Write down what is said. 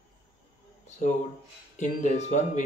So in this one we